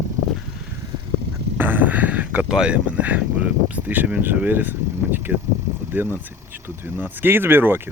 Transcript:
Катає мене. Боже, бистріше він вже виріс, йому тільки 11 чи то 12. Скільки тобі років?